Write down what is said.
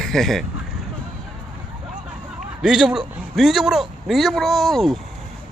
리저브로, 리저브로, 리저브로.